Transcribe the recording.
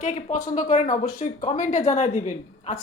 কে কে পছন্দ করেন অবশ্যই কমেন্টে জানাই দিবেন।